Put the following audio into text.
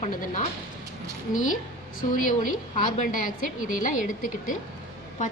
பண்ணுதுன்னா நீர், சூரிய ஒளி, கார்பன் டை ஆக்சைடு இதையெல்லாம் எடுத்துக்கிட்டு.